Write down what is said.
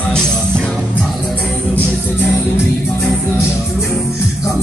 Now all around the world, say Jollibee on flyer. Come.